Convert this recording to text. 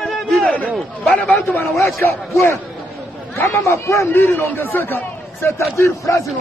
Bale bantu wanaweka point, kama mapoint mbili inaongezeka, c'est-à-dire phrase.